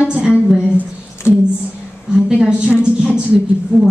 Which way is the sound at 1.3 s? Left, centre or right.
Left.